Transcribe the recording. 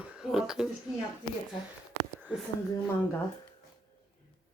Bu Bakın. Atatürk'ün yaptığı yatak. Isındığı mangal.